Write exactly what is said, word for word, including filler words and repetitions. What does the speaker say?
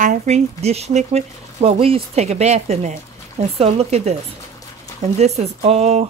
Ivory dish liquid. Well, we used to take a bath in that. And so look at this. And this is all.